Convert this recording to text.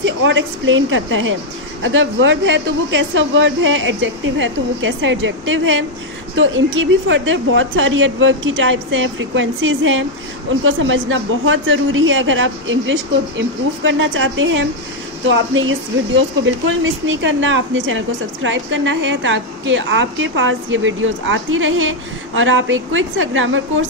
और एक्सप्लेन करता है। अगर वर्ब है तो वो कैसा वर्ब है, एडजेक्टिव है तो वो कैसा एडजेक्टिव है। तो इनकी भी फर्दर बहुत सारी एडवर्ब की टाइप्स हैं, फ्रीक्वेंसीज़ हैं, उनको समझना बहुत ज़रूरी है। अगर आप इंग्लिश को इम्प्रूव करना चाहते हैं तो आपने इस वीडियोस को बिल्कुल मिस नहीं करना, आपने चैनल को सब्सक्राइब करना है ताकि आपके पास ये वीडियोस आती रहें और आप एक क्विक सा ग्रामर कोर्स।